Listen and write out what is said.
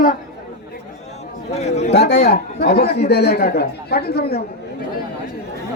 काका या, अहो, बक्षीस द्यायला काका. पाटील सरांनी.